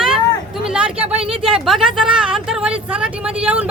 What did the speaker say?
तुम्ही लाडक्या बहिणी ते बघा जरा आंतरवाली सराटीमध्ये येऊन.